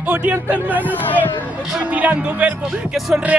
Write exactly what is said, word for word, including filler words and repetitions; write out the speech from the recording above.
Oriente, hermano, estoy tirando verbos que son reales.